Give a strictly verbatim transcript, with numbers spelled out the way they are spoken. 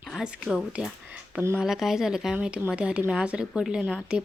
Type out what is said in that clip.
आज किंवा उद्या. पण मला काय झालं काय माहिती, मध्ये आधी मी आजारी पडले ना ते.